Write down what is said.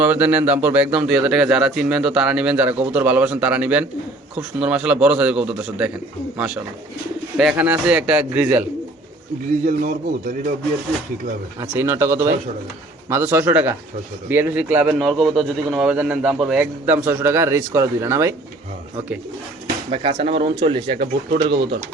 নেন দাম পড়বে একদম 2000 টাকা। যারা চিনবেন তো তারা নেবেন, যারা কবুতর ভালোবাসেন তারা নেবেন। খুব সুন্দর মাশাআল্লাহ, বড় সাইজের কবুতর দর্শক দেখেন মাশাআল্লাহ। ভাই এখানে আছে একটা গ্রিজেল। গ্রিজেল নর কবুতর, এটা বিআরপিএফসি ক্লাবের। আচ্ছা, এই নটটা কত ভাই? 600 টাকা। মাত্র 600 টাকা। 600 টাকা। বিআরপিসি ক্লাবের নর কবুতর যদি কোনো ভাবে নেন দাম পড়বে একদম 600 টাকা। রিচ করা দুইটা না ভাই? হ্যাঁ। ওকে ভাই, খাঁচা নাম্বার 39, একটা বুট ঠোঁটের কবুতর।